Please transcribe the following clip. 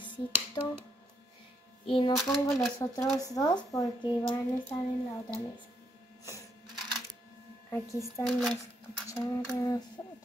Y no pongo los otros dos porque van a estar en la otra mesa. Aquí están las cucharas.